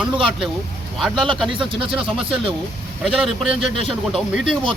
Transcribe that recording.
పనులు కావట్లేవు, వార్డులలో కనీసం చిన్న చిన్న సమస్యలు లేవు. ప్రజల రిప్రజెంటేషన్ అనుకుంటాం, మీటింగ్ పోతాం.